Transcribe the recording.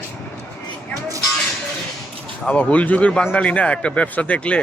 আবার হুলযুগের বাঙালি না, একটা ব্যবসা দেখলে।